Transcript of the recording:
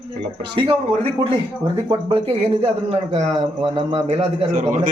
ಎಲ್ಲ ಪರಿಶೀಲನೆ? ಈಗ ಅವ್ರು ವರದಿ ಕೊಡ್ಲಿ. ವರದಿ ಕೊಟ್ಟ ಬಳಿಕ ಏನಿದೆ ಅದನ್ನ ನನಗೆ ನಮ್ಮ ಮೇಲಾಧಿಕಾರಿಗಳ ಗಮನ.